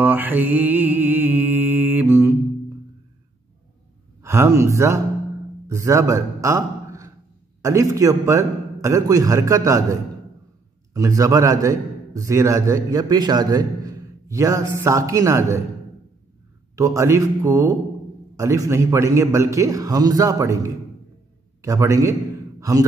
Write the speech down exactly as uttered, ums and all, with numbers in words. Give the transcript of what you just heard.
रहीम। हमज़ा ज़बर आ, अलिफ के ऊपर अगर कोई हरकत आ जाए, हमें ज़बर आ जाए, ज़ेर आ जाए या पेश आ जाए या साकिन आ जाए, तो अलिफ को अलिफ नहीं पढ़ेंगे बल्कि हमज़ा पढ़ेंगे। क्या पढ़ेंगे? हमज़ा।